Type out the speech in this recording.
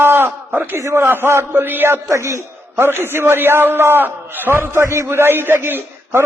হর কিসিমর আফাত বলিয়াত থাকি, হর কিসিমর ইয়া আল্লাহ শর থাকি, বুরাই থাকি, হর।